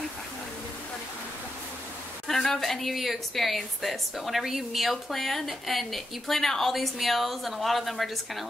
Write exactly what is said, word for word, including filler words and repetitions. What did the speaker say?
I don't know if any of you experience this, but whenever you meal plan and you plan out all these meals, and a lot of them are just kind of